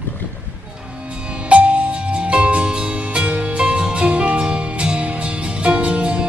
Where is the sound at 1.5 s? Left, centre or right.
Right.